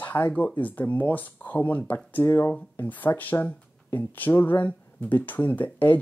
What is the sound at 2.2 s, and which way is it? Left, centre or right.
Speech, left.